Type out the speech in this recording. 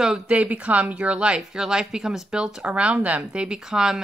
So they become your life. Your life becomes built around them. They become